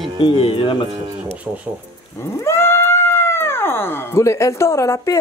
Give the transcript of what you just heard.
إيه لا ما تخافش. صور صور صور. قول لي El Toro la.